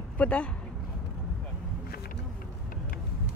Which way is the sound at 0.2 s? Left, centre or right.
Centre.